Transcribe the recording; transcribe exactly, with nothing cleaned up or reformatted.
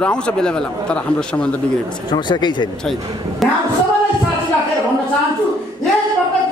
आउँछ बेला बेलामा, तर हाम्रो सम्बन्ध बिग्रेको छैन, समस्या केही छैन। छैन। यहाँ सबैलाई साक्षी राखेर भन्न चाहन्छु, एकपटक।